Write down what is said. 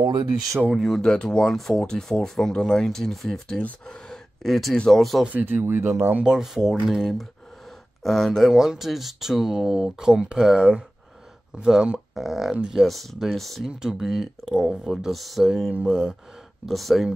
Already shown you that 144 from the 1950s. It is also fitted with a number 4 nib, and I wanted to compare them, and yes, they seem to be of the same.